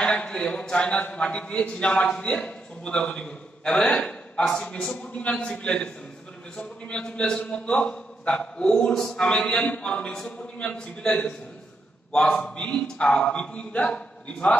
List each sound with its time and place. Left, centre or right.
0.0 s a man's voice: centre